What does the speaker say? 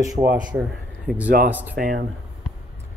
Dishwasher, exhaust fan.